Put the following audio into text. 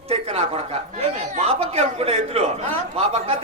తెక్క నా కొడక, మా పక్క అనుకుంటే ఎద్దులు మా పక్క.